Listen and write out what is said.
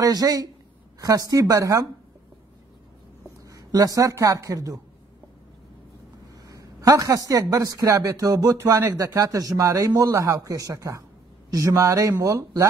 ڕێژەی خەستی بەرهەم لەسەر کارکردوو. هەر خەستێک بەرز کرابێتەوە بۆ توانێک دەکاتە ژمارەی مۆڵ لە هاوکێشەکە. ژمارەی مۆڵ لە.